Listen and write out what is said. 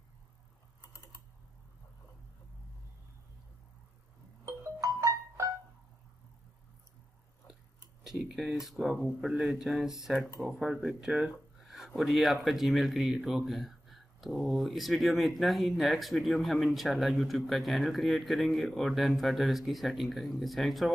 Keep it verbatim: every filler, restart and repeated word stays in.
ठीक है, इसको आप ऊपर ले जाएं, set profile picture, और ये आपका जीमेल क्रिएट हो गया। तो इस वीडियो में इतना ही। नेक्स्ट वीडियो में हम इंशाल्लाह यूट्यूब का चैनल क्रिएट करेंगे और then further इसकी सेटिंग करेंगे। Thanks for.